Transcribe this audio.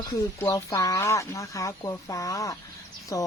คือกลัวฟ้านะคะ กลัวฟ้า